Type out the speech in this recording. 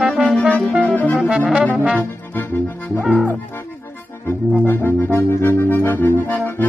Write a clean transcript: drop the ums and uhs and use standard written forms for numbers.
(no speech)